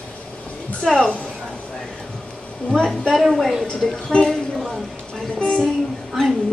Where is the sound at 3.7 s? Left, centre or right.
Centre.